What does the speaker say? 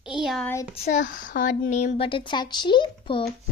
Yeah, it's a hard name, but it's actually purple.